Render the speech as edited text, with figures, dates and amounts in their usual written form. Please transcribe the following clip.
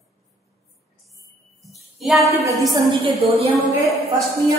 ये आपकी वृद्धि संधि के दो नियम हो गए। फर्स्ट नियम।